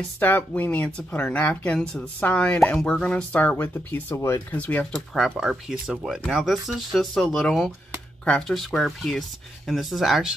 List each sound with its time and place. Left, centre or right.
0.2 s speech: left
1.8 s speech: centre
2.1 s speech: centre
4.1 s speech: left
4.5 s speech: centre
5.1 s speech: centre